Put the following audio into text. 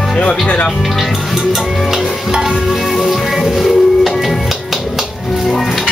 นี่อร่อยพิเศษครับ